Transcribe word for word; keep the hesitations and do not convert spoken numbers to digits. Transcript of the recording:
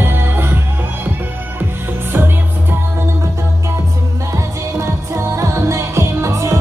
소리 없이 타오르는 불 똑같이 마지막처럼 내 입 맞추.